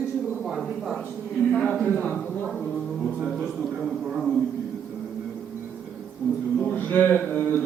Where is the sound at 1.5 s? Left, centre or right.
Centre.